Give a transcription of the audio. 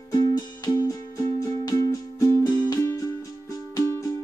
(no speech)